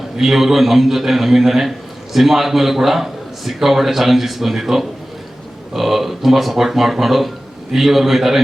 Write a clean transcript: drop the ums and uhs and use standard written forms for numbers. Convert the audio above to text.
ಇಲ್ಲಿವರೆಗೂ ನಮ್ಮ ಜೊತೆ ನಮ್ಮಿಂದನೇ ಸಿನಿಮಾ ಆದ್ಮೇಲೆ ಕೂಡ ಸಿಕ್ಕಾಪಟ್ಟೆ ಚಾಲೆಂಜಸ್ ಬಂದಿತ್ತು. ತುಂಬ ಸಪೋರ್ಟ್ ಮಾಡಿಕೊಂಡು ಇಲ್ಲಿವರೆಗೂ ಇದ್ದಾರೆ.